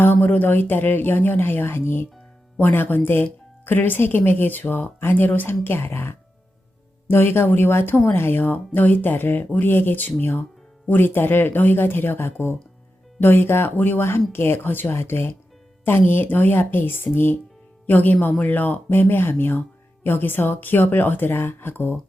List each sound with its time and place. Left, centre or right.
0.2 s speech: left
2.6 s speech: left
5.6 s speech: left
15.8 s speech: left
17.8 s speech: left